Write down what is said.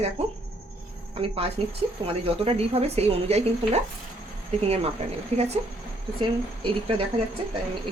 দেখো আমি 5 নিচ্ছি, তোমাদের যতটা ডিপ হবে সেই অনুযায়ী কিন্তু তোমরা টেকিংয়ের মাপটা নেবে, ঠিক আছে? তো সেম এই দিকটা দেখা যাচ্ছে, তাই আমি।